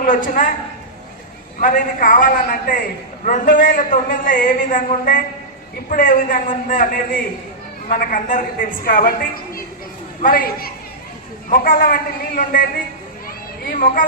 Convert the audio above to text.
వచ్చినా మరి ఇది కావాలనంటే 2009లో ఏ విధంగా ఉండే, ఇప్పుడు ఏ విధంగా ఉంది అనేది మనకందరికీ తెలుసు. కాబట్టి మరి మొక్కల వంటి నీళ్ళు ఉండేది. ఈ మొక్కల.